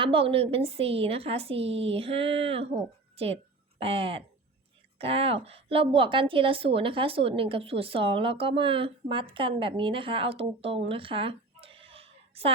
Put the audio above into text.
3บวก1เป็น4นะคะ4 5 6 7 8 9เราบวกกันทีละสูตรนะคะ สูตร 1 กับสูตร 2 เราก็มามัดกันแบบนี้นะคะ เอาตรงๆนะคะ